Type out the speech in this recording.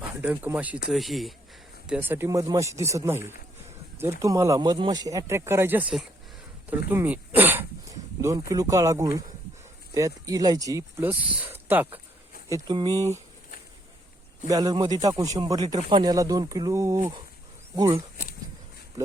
डंकमाशीचं ही, त्यासाठी मधमाशी दिसत नाही. जर तुम्हाला मधमाशी अट्रॅक्ट करायची असेल तर तुम्ही 2 किलो काळा गूळ, त्यात इलायची प्लस ताक हे तुम्ही बॅलरमध्ये टाकून 100 लिटर पाण्याला 2 किलो गूळ.